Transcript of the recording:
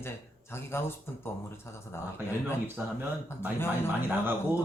이제 자기가 하고 싶은 또 업무를 찾아서 나가기 아까 10명 입사하면 많이 한 두 명 많이 많이 정도? 나가고.